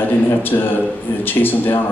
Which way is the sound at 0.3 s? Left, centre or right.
Left.